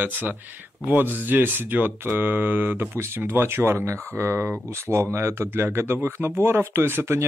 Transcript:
Вот здесь идет, допустим, два черных, условно, это для годовых наборов, то есть это не